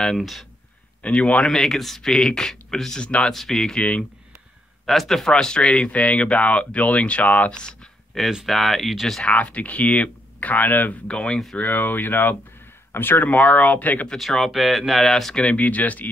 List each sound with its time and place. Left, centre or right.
0.2 s speech: centre
1.0 s speech: left
1.4 s speech: centre
4.8 s speech: centre; by 7.5 s left
8.2 s speech: centre
9.2 s speech: left
11.1 s speech: left
11.5 s speech: left
14.1 s speech: centre
15.4 s speech: left